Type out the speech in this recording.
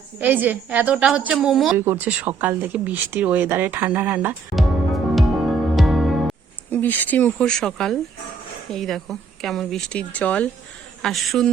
এই যে এতটা হচ্ছে মোমো করছে সকাল থেকে বৃষ্টির ওয়েদারে ঠান্ডা ঠান্ডা বৃষ্টি মুখর সকাল। এই দেখো কেমন বৃষ্টির জল আর সুন্দর।